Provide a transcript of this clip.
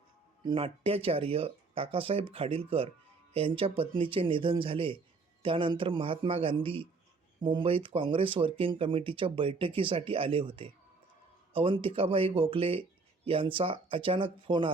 नाट्याचार्य काकासाहेब खाडिलकर यांच्या पत्नीचे निधन झाले. त्यानंतर महात्मा गांधी मुंबईत काँग्रेस वर्किंग कमिटीच्या बैठकीसाठी आले होते. अवंतिकाबाई गोखले यांचा अचानक फोन आला.